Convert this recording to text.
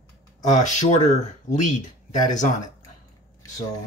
shorter lead that is on it. So.